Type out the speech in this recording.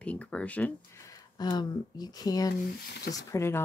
Pink version. You can just print it on.